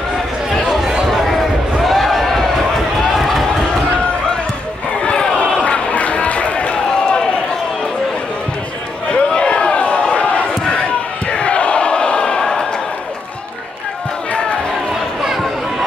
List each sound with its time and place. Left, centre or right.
0.7 s a sound: centre
3.2 s run: centre
5.0 s crowd: centre
5.6 s run: left
9.1 s a sound: centre
11.2 s crowd: centre